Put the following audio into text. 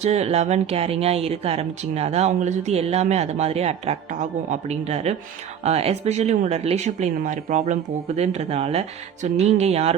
Love and கேரிங்காக இருக்க ஆரம்பிச்சிங்கன்னா தான் உங்களை சுற்றி எல்லாமே அது மாதிரியே அட்ராக்ட் ஆகும் அப்படின்றாரு. எஸ்பெஷலி உங்களோட ரிலேஷன்ஷிப்பில் இந்த மாதிரி ப்ராப்ளம் போகுதுன்றதுனால, ஸோ நீங்கள் யார்